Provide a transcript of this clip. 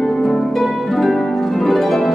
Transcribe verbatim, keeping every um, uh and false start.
(no speech)